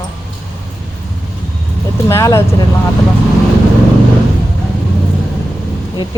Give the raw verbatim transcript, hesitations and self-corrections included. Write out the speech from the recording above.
எடுத்து மேலே வச்சிடலாம் அத்தை பசங்க. எட்டி.